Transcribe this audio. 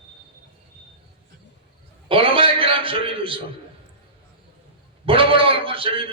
ওলামায়ে কেরাম শহীদ হইছে, বড় বড় ওলামা শহীদ।